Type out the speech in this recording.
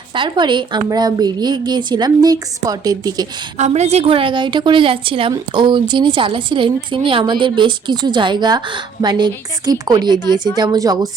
তারপরে আমরা বেরিয়ে গিয়েছিলাম নেক্সট স্পটের দিকে। আমরা যে ঘোড়ার গাড়িটা করে যাচ্ছিলাম, ও যিনি চালাচ্ছিলেন তিনি আমাদের বেশ কিছু জায়গা মানে স্কিপ করিয়ে দিয়েছে, যেমন জগৎ।